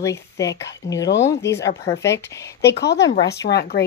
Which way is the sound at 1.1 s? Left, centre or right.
Left.